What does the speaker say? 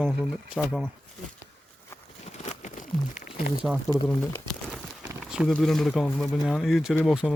വന്നിട്ടുണ്ട്. ചാക്കാണ്. ശ്രുതി ചാക്ക് എടുത്തിട്ടുണ്ട്. ശ്രുതി രണ്ട് എടുക്കാൻ വന്നിട്ടുണ്ട്. അപ്പോൾ ഞാൻ ഈ ചെറിയ ബോക്സ്.